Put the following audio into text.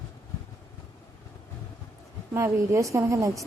మా వీడియోస్ కనుక నచ్చితే.